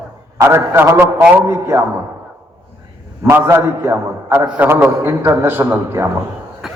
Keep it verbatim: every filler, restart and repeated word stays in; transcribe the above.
আর একটা হলো কওমি কিয়ামত, মাজারি কিয়ামত, আর একটা হলো ইন্টারন্যাশনাল কিয়ামত।